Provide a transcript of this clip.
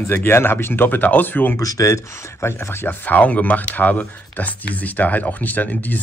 Sehr gerne habe ich in doppelter Ausführung bestellt, weil ich einfach die Erfahrung gemacht habe, dass die sich da halt auch nicht dann in die